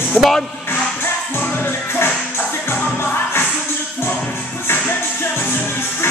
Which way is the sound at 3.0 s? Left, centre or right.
Left.